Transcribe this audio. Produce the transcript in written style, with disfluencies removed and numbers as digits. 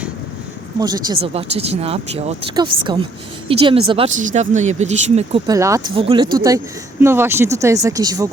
Możecie zobaczyć na Piotrkowską. Idziemy zobaczyć, dawno nie byliśmy, kupę lat. W ogóle tutaj, no właśnie, tutaj jest jakieś w ogóle.